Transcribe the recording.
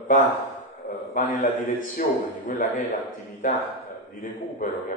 Va nella direzione di quella che è l'attività di recupero che